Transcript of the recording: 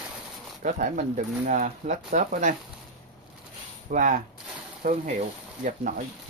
Có thể mình đựng laptop ở đây. Và thương hiệu dập nổi.